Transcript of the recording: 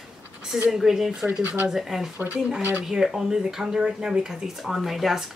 Season greeting for 2014. I have here only the calendar right now because it's on my desk.